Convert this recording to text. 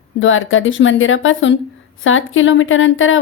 Dwarkadhish मंदिरापासून 7 kilometre अंतरावर.